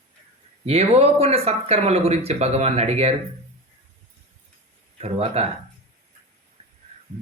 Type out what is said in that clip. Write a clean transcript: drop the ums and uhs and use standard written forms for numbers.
ఏవో కొన్ని సత్కర్మల గురించి భగవాన్ అడిగారు. తరువాత.